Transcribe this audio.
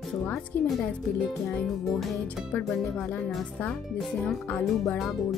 तो आज की मैं रेसिपी लेके आई हूँ वो है झटपट बनने वाला नाश्ता, जिसे हम आलू बड़ा बोलते।